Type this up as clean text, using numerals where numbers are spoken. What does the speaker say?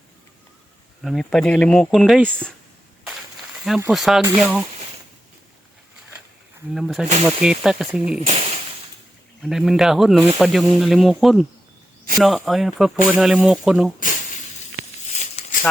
Lumipad yung alimokon, guys. Yan po sag niya, oh. Hindi na masyado makita kasi madaming dahon. Lumipad yung alimokon. No, ayun po ng alimokon, oh.